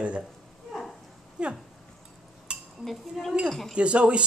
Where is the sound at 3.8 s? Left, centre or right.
Right.